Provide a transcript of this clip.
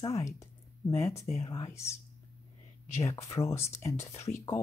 Sight met their eyes. Jack Frost and three.